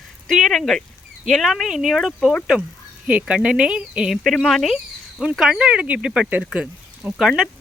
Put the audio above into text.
துயரங்கள் எல்லாமே என்னையோட போட்டும். ஏ கண்ணனே, ஏ பெருமானே, உன் கண்ணழகு இப்படிப்பட்டிருக்கு. உன் கண்ணை.